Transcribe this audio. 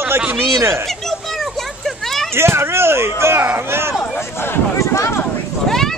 Like you mean it. You can do better work than that. Yeah, really. Oh, man. Where's your mama?